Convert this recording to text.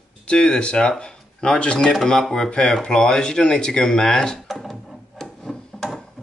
Do this up, and I just nip them up with a pair of pliers. You don't need to go mad.